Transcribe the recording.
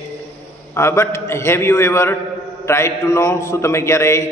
But have you ever tried to know? શું તમે ક્યારેય